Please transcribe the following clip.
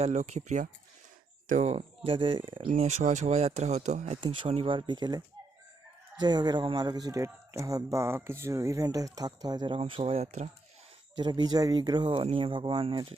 লক্ষ্মীপ্রিয়া, তো যাদের নিয়ে শোভাযাত্রা হতো I think শনিবার বিকেলে। যাই হোক, এরকম আরও কিছু ডেট বা কিছু ইভেন্টে থাকতে হয় যেরকম শোভাযাত্রা, যেটা বিজয় বিগ্রহ নিয়ে ভগবানের।